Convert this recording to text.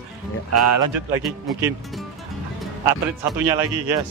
Ya. Lanjut lagi mungkin atlet satunya lagi ya.